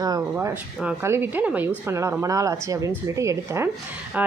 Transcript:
Wash கழுவிட்டு நம்ம use பண்ணலாம், ரொம்ப நாள் ஆச்சு அப்படின்னு சொல்லிட்டு எடுத்தேன்.